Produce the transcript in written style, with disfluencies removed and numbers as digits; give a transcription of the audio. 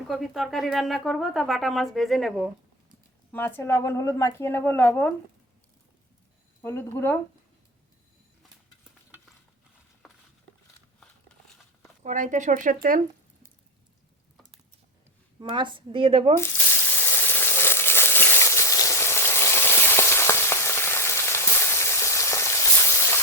ফুলকপির তরকারি রান্না করব, তা বাটা মাছ ভেজে নেব। মাছে লবণ হলুদ মাখিয়ে নেব। লবণ, হলুদ গুঁড়ো, কড়াইতে সর্ষের তেল, মাছ দিয়ে দেব।